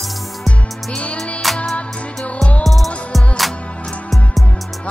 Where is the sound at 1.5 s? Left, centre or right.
Centre.